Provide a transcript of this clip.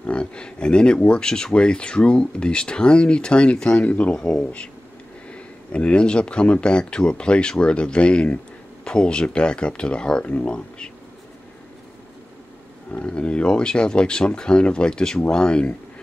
All right. And then it works its way through these tiny, tiny, tiny little holes. And it ends up coming back to a place where the vein pulls it back up to the heart and lungs. And you always have like some kind of like this rind.